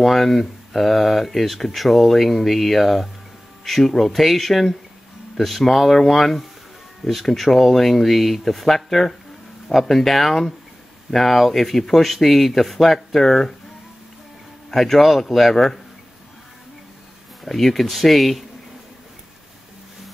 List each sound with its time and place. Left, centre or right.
0.0 s speech: centre
14.7 s speech: centre
17.5 s speech: centre